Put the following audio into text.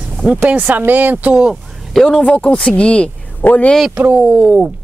Um pensamento, eu não vou conseguir. Olhei pro.